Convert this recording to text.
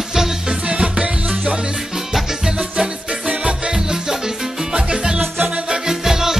Chones, que se bajen los chones, bájense los chones, que se bajen los chones, bájense los chones, bájense los.